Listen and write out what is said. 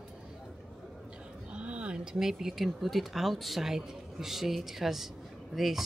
And maybe you can put it outside. You see, it has this.